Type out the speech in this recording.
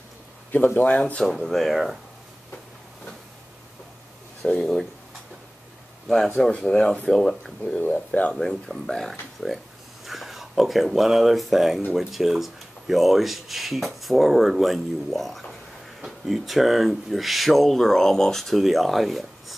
Give a glance over there. So you look, glance over so they don't feel completely left out, then come back. See? Okay, one other thing, which is you always cheat forward when you walk. You turn your shoulder almost to the audience.